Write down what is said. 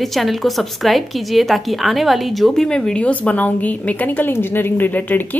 Channel को subscribe कीजिए ताकि आने वाली जो भी मैं वीडियोस बनाऊंगी mechanical engineering related की।